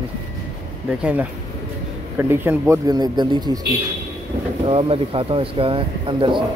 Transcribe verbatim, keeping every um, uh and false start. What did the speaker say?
देखें ना, कंडीशन बहुत गंदी, गंदी थी इसकी। तो अब मैं दिखाता हूँ इसका अंदर से।